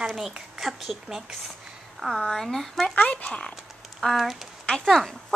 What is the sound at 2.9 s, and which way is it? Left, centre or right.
Speech, left.